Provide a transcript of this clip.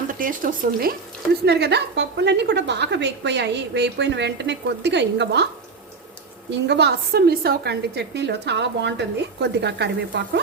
అంత టేస్ట్ వస్తుంది. చూస్తున్నారు కదా, పప్పులన్నీ కూడా బాగా వేగిపోయాయి. వేగిపోయిన వెంటనే కొద్దిగా ఇంగవా అస్సలు మిస్ అవ్వకండి, చట్నీలో చాలా బాగుంటుంది. కొద్దిగా కరివేపాకు.